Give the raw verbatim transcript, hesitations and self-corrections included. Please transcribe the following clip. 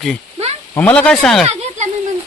की मग मला काय सांगा? घेतला मी मग.